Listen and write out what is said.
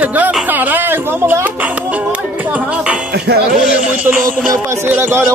Chegando, caralho, vamos lá, todo mundo corre do barraco. Bagulho é muito louco, meu parceiro, agora.